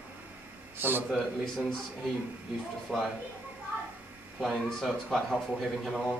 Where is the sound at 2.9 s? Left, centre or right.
Centre.